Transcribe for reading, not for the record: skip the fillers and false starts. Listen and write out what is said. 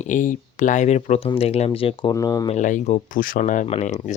এই লাইভের প্রথম দেখলাম যে কোনো মেলায় গোপুসোনা মানে।